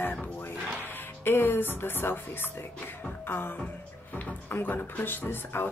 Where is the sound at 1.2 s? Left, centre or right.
Left.